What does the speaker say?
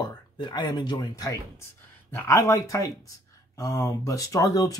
Than I am enjoying Titans. Now, I like Titans, but Stargirl to